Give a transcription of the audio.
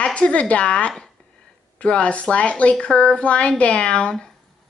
Back to the dot, draw a slightly curved line down.